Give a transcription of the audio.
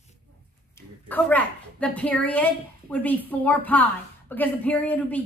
Correct. The period would be 4 pi because the period would be